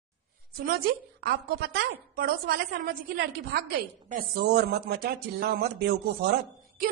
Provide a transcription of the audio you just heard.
सुनो जी, आपको पता है पड़ोस वाले शर्मा जी की लड़की भाग गई। अबे शोर मत मचा, चिल्ला मत बेवकूफ औरत। क्यों?